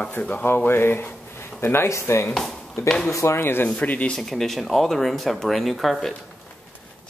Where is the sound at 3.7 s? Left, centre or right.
Left.